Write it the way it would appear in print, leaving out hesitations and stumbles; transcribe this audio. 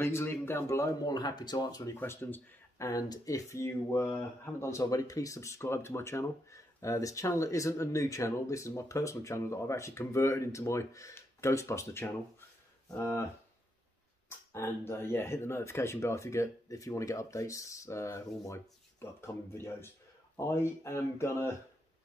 Please leave them down below. I'm more than happy to answer any questions. And if you haven't done so already, please subscribe to my channel. This channel isn't a new channel. This is my personal channel that I've actually converted into my Ghostbuster channel. Yeah, hit the notification bell if you want to get updates of all my upcoming videos. I am gonna